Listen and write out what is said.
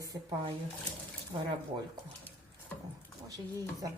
Висипаю барабольку. О, може, її.